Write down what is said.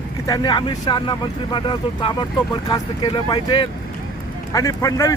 की त्यांनी अमित शहांना मंत्रिमंडळातून ताबडतोब बरखास्त केलं पाहिजे आणि फडणवीस.